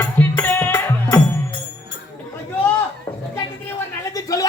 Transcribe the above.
கிட்ட. ஐயோ, கெட்டதுலயும் ஒரு நல்லது.